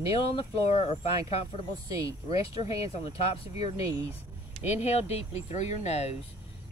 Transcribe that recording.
Kneel on the floor or find comfortable seat. Rest your hands on the tops of your knees. Inhale deeply through your nose.